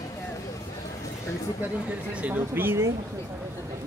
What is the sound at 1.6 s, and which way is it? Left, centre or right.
Speech, right.